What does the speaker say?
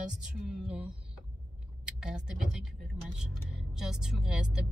Just to rest a bit. Thank you very much. Just to rest a